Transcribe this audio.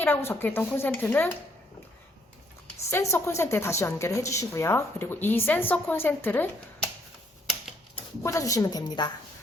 이라고 적혀있던 콘센트는 센서 콘센트에 다시 연결을 해주시고요. 그리고 이 센서 콘센트를 꽂아주시면 됩니다.